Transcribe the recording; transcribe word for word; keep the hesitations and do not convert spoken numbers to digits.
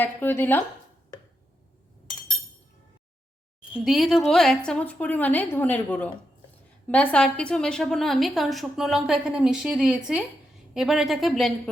Add করে দিলাম। দিয়ে দেবো এক চামচ পরিমাণে ধনের গুঁড়ো। ব্যাস, আর কিছু মেশাবো না আমি, কারণ শুকনো লঙ্কা এখানে মিশিয়ে দিয়েছি। এবার এটাকে ব্লেন্ড।